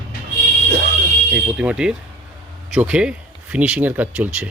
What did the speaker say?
এই প্রতিমাটির চোখে ফিনিশিংয়ের কাজ চলছে।